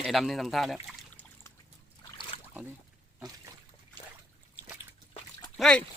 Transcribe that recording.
ไอ้ดำนี่ทำท่าแล้ว เอาดิ เอา เฮ้ย